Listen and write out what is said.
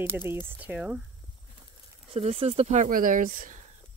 To these two. So this is the part where there's